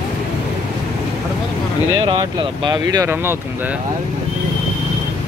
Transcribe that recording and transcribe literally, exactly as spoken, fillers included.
ఇదేం రావట్లేదు అబ్బా, వీడియో రన్ అవుతుంది.